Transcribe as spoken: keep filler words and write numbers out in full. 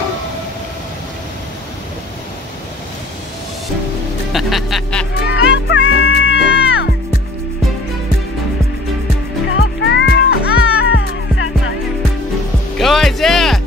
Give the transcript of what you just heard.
Go Pearl! Go Pearl! Oh, that's awesome. Go Isaiah!